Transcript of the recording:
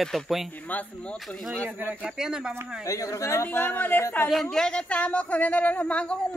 Pues. Y más motos y más motos. Yo creo que apenas vamos a ir. Yo creo que no va a poder. Bien, día que estábamos comiéndole los mangos un